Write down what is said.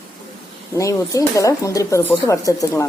நெய் ஊற்றி இதில் முந்திரி பருப்பு போட்டு வறுத்து எடுத்துக்கலாம்.